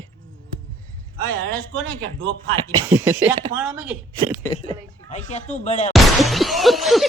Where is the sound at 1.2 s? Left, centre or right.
Right.